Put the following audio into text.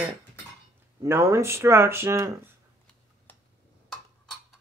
No instructions.